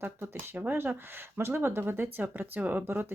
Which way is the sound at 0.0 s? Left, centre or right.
Right.